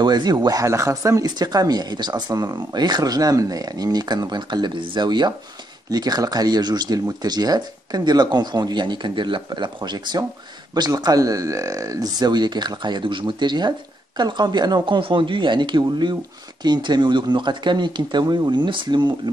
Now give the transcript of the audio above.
التوازي هو حاله خاصة من الاستقاميه، حيت أصلا غير خرجناها منها. يعني ملي كنبغي نقلب الزاوية اللي كيخلقها ليا جوج ديال المتجهات، كندير la confondue، يعني كندير la projection باش نلقى الزاوية اللي كيخلقها ليا دوك جوج متجهات، كنلقاو بانه confondus، يعني كيوليو كينتميو دوك النقاط كاملين كينتميو لنفس.